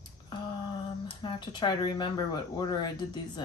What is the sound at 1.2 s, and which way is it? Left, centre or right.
A woman's voice, centre.